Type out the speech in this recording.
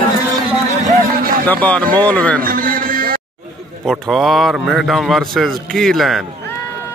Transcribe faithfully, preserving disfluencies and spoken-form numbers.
डब्बा अनमोल win. Pothwar madam versus की लैन।